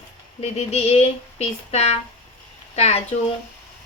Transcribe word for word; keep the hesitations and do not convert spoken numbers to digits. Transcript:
લીધી હતી એ પિસ્તા, કાજુ.